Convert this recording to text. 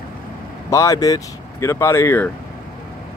Bye, bitch. Get up out of here.